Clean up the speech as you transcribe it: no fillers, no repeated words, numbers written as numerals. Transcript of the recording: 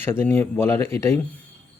সাথে নিয়ে বলার এটাই।